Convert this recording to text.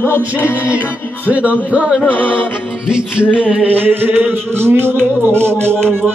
Noći, 7 dana bit ćeš milova.